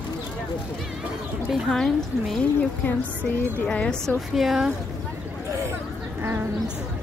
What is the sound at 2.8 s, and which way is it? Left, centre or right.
Speech, left.